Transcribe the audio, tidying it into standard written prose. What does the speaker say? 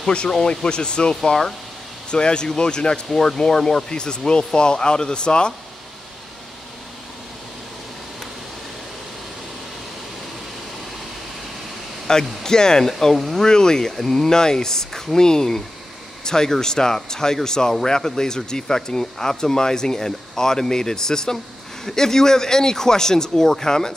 Pusher only pushes so far. So as you load your next board, more and more pieces will fall out of the saw. Again, a really nice, clean TigerStop, Tigersaw, rapid laser defecting, optimizing, and automated system. If you have any questions or comments,